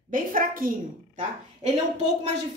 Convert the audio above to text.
Bem fraquinho, tá? Ele é um pouco mais difícil.